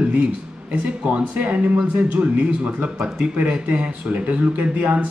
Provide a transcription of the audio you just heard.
Leaves. ऐसे कौन से एनिमल्स हैं जो लीव्स मतलब पत्ती पे रहते हैं? So let us look at the answer.